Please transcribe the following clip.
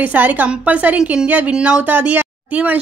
ఈసారి కంపల్సరీ ఇంక India win అవుతుంది. ప్రతి మనిషి.